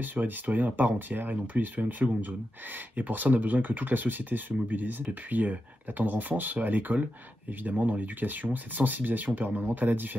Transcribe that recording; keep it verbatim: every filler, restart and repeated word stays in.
Seraient des citoyens à part entière et non plus des citoyens de seconde zone. Et pour ça, on a besoin que toute la société se mobilise, depuis la tendre enfance, à l'école, évidemment dans l'éducation, cette sensibilisation permanente à la différence.